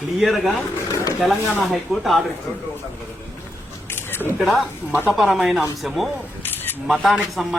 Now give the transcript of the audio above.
Clear గా Telangana high court order ఇచ్చింది. ఇక్కడ మతపరమైన అంశము, మతానికి సంబంధించి.